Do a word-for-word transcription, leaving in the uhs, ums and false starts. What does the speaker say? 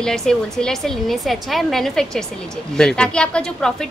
से, होलसेलर से लेने से अच्छा है मैन्युफैक्चर से लीजिए, ताकि आपका जो प्रॉफिट।